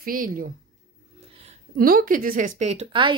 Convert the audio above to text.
Filho, no que diz respeito à